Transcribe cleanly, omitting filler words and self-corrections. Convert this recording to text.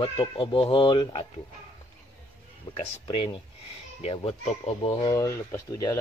Buat top overhaul, tu bekas spray ni. Dia buat top overhaul, lepas tu jalan.